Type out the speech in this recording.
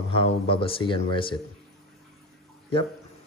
How Baba Sian wears it. Yep.